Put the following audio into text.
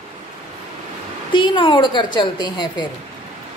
तीनों उड़कर चलते हैं फिर।